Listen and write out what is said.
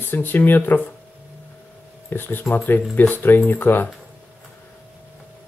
Сантиметров, если смотреть без тройника.